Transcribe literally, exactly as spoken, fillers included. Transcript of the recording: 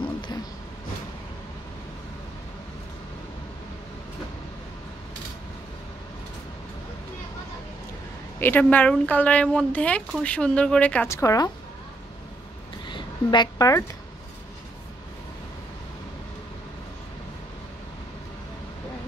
মধ্যে। এটা মেরুন কালারের মধ্যে খুব সুন্দর করে কাজ করা, ব্যাক পার্ট।